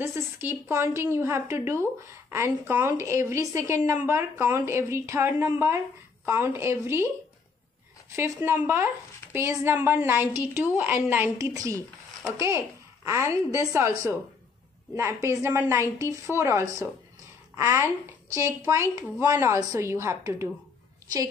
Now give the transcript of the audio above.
This is skip counting you have to do and count every second number, count every third number, count every fifth number, page number 92 and 93. Okay, and this also, page number 94 also, and checkpoint 1 also you have to do.